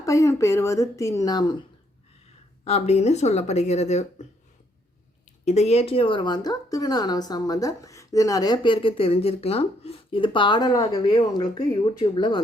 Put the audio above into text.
பயன் பெறுவது திண்ணம் அப்படின்னு சொல்லப்படுகிறது. இதை இயற்றியவர் வந்து திருஞான சம்பந்தர். இது நிறைய பேருக்கு தெரிஞ்சிருக்கலாம். இது பாடலாகவே உங்களுக்கு யூடியூப்பில்.